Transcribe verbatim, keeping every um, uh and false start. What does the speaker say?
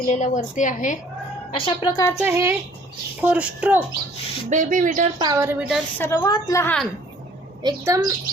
दिलेल्या वरती आहे. अशा प्रकारचं हे four stroke baby weeder, power weeder, सर्वात लहान एकदम.